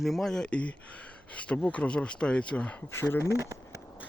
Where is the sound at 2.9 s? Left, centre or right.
Left.